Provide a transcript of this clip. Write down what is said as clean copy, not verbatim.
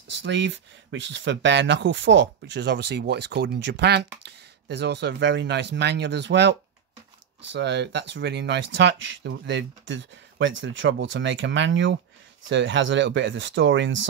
Sleeve, which is for BareKnuckle 4, which is obviously what it's called in Japan. There's also a very nice manual as well. So that's a really nice touch. They went to the trouble to make a manual. So it has a little bit of the story inside.